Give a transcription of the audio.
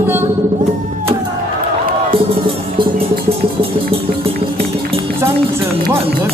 张整万和。